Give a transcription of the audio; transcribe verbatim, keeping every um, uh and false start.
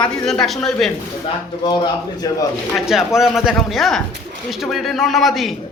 মাদি ডাক শোনাইবেন। ডাকতে পারো আপনি চেয়ে পারবো। আচ্ছা, পরে আমরা দেখাবো নি। হ্যাঁ, স্ট্রবেরি নর না মাদি?